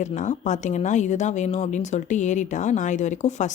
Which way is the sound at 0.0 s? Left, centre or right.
Left.